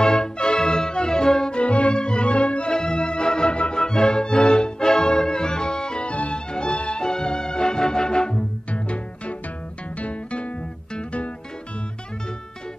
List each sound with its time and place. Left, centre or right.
0.0 s music: left
1.5 s music: left
6.0 s music: left
8.7 s music: left